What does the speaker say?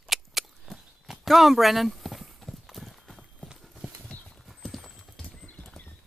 Go on, Brennan.